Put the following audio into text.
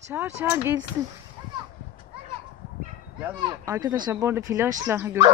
Çağır çağır gelsin. Gel buraya. Arkadaşlar bu arada flaşla.